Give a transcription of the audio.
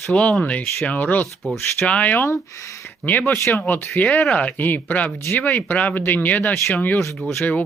Zasłony się rozpuszczają, niebo się otwiera i prawdziwej prawdy nie da się już dłużej.